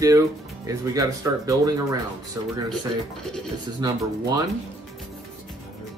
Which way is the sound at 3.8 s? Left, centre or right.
Centre.